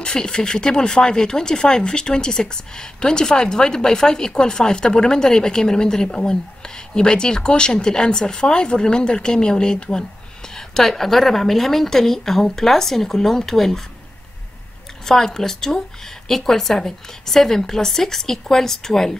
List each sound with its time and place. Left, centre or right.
0.0 s speech: centre
10.7 s speech: centre
15.0 s speech: centre